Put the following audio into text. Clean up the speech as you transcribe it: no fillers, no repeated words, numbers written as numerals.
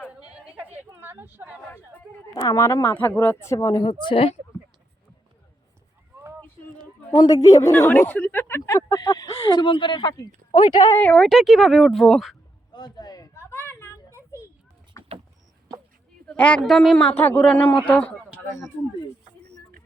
আমার মাথা ঘোরাচ্ছে মনে হচ্ছে। কোন দিক দিয়ে বেরোবো? শুভঙ্করের ফাঁকি। ওইটা কিভাবে উঠবো? একদমই মাথা ঘোরানোর মতো।